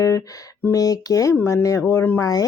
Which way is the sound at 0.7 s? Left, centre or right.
Left.